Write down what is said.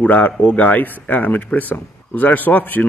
Por ar ou gás é arma de pressão. Os airsoft